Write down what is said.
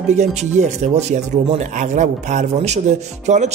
بگم که یه اقتباسی از رمان عقرب و پروانه شده که حالا.